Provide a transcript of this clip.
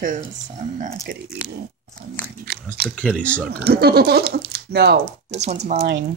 Because I'm not going to eat it. That's the kitty sucker. No, this one's mine.